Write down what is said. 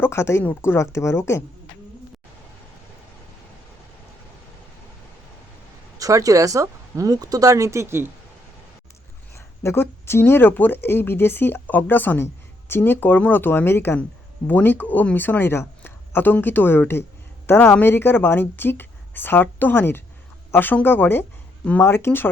খাতায় নোট করে রাখতে পারো। ওকে, ছয় চলে আসো, মুক্তদ্বার নীতি কি? দেখো, চীনের ওপর এই বিদেশি আগ্রাসনে চীনে কর্মরত আমেরিকান বণিক ও মিশনারিরা আতঙ্কিত হয়ে ওঠে। তারা আমেরিকার বাণিজ্যিক স্বার্থহানির আশঙ্কা করে মার্কিন।